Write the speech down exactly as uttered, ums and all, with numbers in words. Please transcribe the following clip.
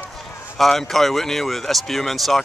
Hi, I'm Kari Whitney with S P U Men's Soccer.